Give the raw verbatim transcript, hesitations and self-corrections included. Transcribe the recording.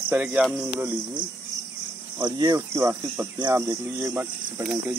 इस तरह की आप नीम गिलोय लीजिए और ये उसकी वास्तविक पत्तियाँ आप देख लीजिए एक बार ठीक से पहचान कर।